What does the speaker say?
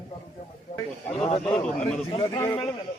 तालुक्यामधल्या जिल्हाधिकारी.